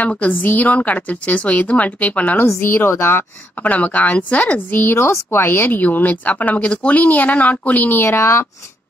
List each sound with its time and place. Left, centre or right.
0.2 s speech: left
2.3 s speech: left
3.6 s speech: left
4.8 s speech: left
8.0 s speech: left